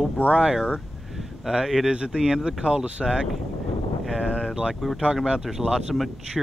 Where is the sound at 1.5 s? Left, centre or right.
Centre.